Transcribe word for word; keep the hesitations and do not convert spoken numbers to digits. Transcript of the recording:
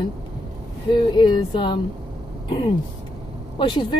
Who is, um, well, she's very